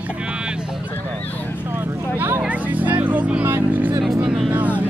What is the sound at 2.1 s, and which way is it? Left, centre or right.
Vehicle, right.